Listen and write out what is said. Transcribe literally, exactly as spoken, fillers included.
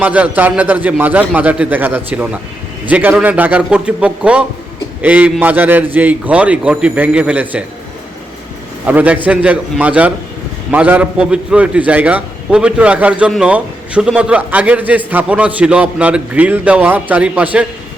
মাজার, চার নেতার যে মাজার, মাজারটি দেখা যাচ্ছিল না, যে কারণে ঢাকার কর্তৃপক্ষ এই মাজারের যেই ঘর, এই ঘরটি ভেঙে ফেলেছে। আপনারা দেখছেন যে মাজার মাজার পবিত্র একটি জায়গা, পবিত্র রাখার জন্য শুধুমাত্র আগের যে স্থাপনা ছিল আপনার গ্রিল দেওয়া চারিপাশে।